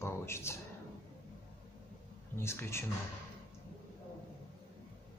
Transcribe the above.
Получится. Не исключено.